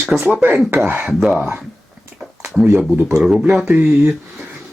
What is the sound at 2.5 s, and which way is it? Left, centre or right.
Speech, centre.